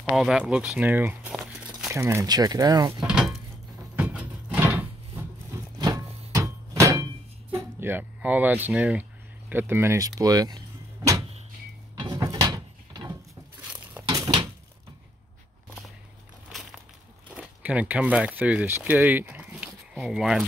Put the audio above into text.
All that looks new. Come in and check it out. Yeah, all that's new. Got the mini split. Gonna come back through this gate. A little wide.